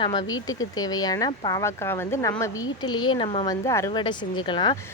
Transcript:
நம்ம வீட்டுக்கு தேவையான பாவக்காய் வந்து நம்ம வீட்டிலேயே நம்ம வந்து அறுவடை செஞ்சுக்கலாம்.